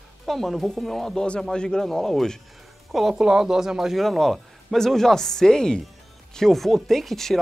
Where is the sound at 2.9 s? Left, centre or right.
Centre.